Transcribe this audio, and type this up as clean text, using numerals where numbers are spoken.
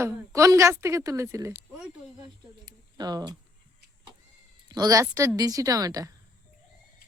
কোন গাছ থেকে তুলেছিলে? ওই তো ওই গাছটা দেখো। ও, ও গাছটা দিশি টমেটো।